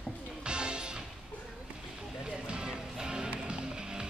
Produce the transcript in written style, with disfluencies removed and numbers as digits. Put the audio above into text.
That's my.